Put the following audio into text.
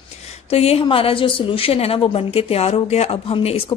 तो ये हमारा जो सोल्यूशन है ना वो बन के तैयार हो गया। अब हमने इसको